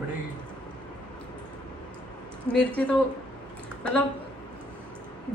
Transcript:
पड़ेगी। मिर्ची तो मतलब।